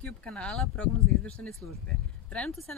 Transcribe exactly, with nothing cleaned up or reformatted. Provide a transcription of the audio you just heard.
YouTube kanala Prognoze izveštajne službe. Trenutno se